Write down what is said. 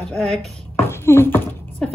عافاك.